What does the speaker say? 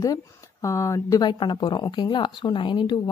Divide பண்ண போகிறோம். ஓகேங்களா? So 9 into